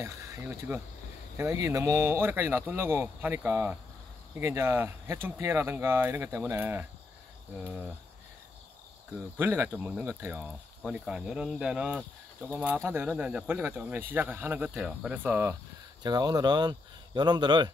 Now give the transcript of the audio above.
이거 지금 제가 이게 너무 오래까지 놔두려고 하니까 이게 이제 해충 피해라든가 이런 것 때문에 그 벌레가 좀 먹는 것 같아요. 보니까 이런 데는 조그맣한데 이런 데는 이제 벌레가 좀 시작하는 것 같아요. 그래서 제가 오늘은 요 놈들을.